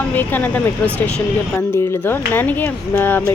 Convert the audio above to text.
Vivekananda metro ಸ್ಟೇಷನ್ಗೆ ಬಂದು ಇಳಿದು ನನಗೆ.